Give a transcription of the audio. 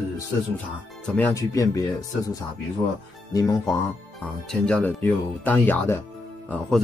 色素茶，怎么样去辨别色素茶？比如说柠檬黄啊，添加的有单芽的，或者。